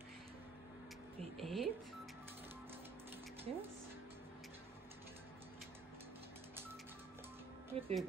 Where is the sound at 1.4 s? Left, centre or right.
Centre.